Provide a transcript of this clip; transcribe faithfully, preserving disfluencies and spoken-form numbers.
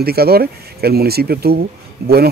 Indicadores que el municipio tuvo buenos.